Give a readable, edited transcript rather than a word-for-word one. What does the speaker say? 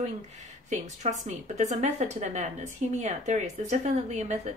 Doing things, trust me, but there's a method to their madness. Hear me out. There is. There's definitely a method.